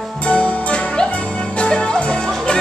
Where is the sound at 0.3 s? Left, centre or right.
Left.